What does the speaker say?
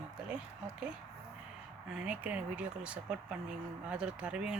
மக்களே. ஓகே, நான் நினைக்கிறேன் வீடியோக்களை சப்போர்ட் பண்ணி ஆதரவு தருவீங்கன்னு.